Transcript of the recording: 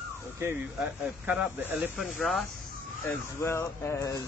Okay, I've cut up the elephant grass as well as